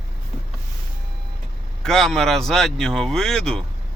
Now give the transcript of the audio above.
Камера заднього виду.